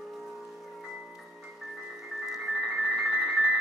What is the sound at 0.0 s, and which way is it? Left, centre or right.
Music, centre.